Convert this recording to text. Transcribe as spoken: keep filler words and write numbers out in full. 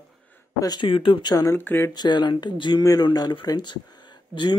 First YouTube channel create చేయాలంటే Gmail ఉండాలి friends. G.